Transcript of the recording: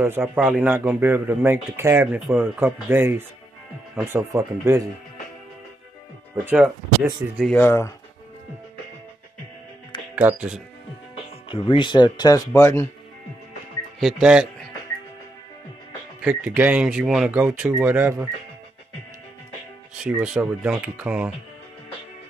I'm probably not going to be able to make the cabinet for a couple days. I'm so fucking busy. But yeah, this is the got the reset test button. Hit that. Pick the games you want to go to, whatever. See what's up with Donkey Kong.